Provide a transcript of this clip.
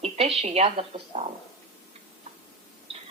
І те, що я записала.